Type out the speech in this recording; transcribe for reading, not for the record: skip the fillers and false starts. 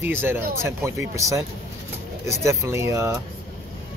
Is at 10.3%. It's definitely.